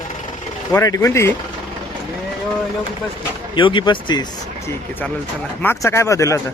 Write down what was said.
Variety कोणती? योगी 35. योगी 35. ठीक आहे, चालेल, चला. मागचा काय भाव दिला होता?